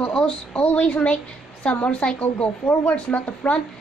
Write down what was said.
Will always make some motorcycle go forwards, not the front.